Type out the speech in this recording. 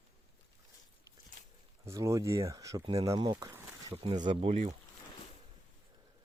Злодія, щоб не намок, щоб не заболів.